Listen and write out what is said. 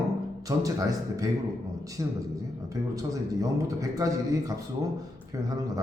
전체 다 했을 때 100으로 치는 거지, 그지? 100으로 쳐서 이제 0부터 100까지의 값으로 표현하는 거다.